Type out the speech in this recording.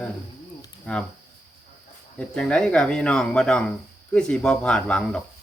ครับ เฮ็ดจังไดก็พี่น้องบ่ต้องคือสิบ่พลาดหวังดอก